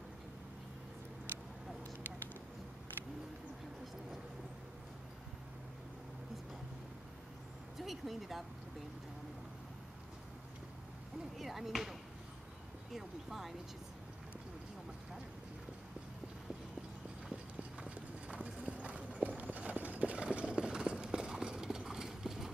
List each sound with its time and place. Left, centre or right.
7.8 s speech: centre
11.3 s speech: centre
17.7 s clip-clop: right